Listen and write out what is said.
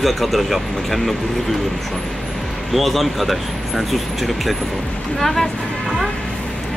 Güzel kadraj yaptım. Ben kendime gurur duyuyorum şu an. Muazzam bir kadraj. Sen sus, çekip kel kafanı. Ne haber? Aa.